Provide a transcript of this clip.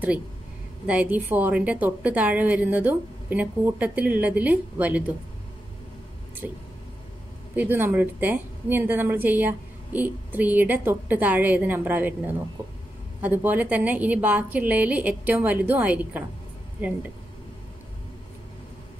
3. അതായത് ഈ 4-ന്റെ തൊട്ട് താഴെ വരുന്നതും പിന്നെ കൂട്ടത്തിലുള്ളതിൽ വലുതും 3. അപ്പോൾ ഇത് നമ്മളെടുത്തേ. ഇനി എന്താ നമ്മൾ ചെയ്യുക? ഈ 3യുടെ തൊട്ട് താഴെ ഏത് നമ്പറാണ് വരുന്നത് നോക്കും. അതുപോലെ തന്നെ ഇനി ബാക്കിയുള്ളതിൽ ഏറ്റവും വലുതും ആയിരിക്കണം 2.